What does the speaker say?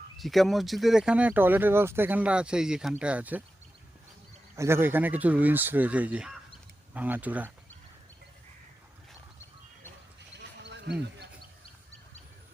চিকা মসজিদের এখানে টয়লেটের ব্যবস্থা এখানটা আছে, এই যে এখানটায় আছে। এই দেখো এখানে কিছু রুইন্স রয়েছে, এই যে ভাঙাচোরা। হুম।